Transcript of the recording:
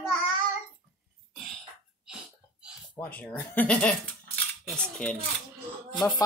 Watch her. This kid.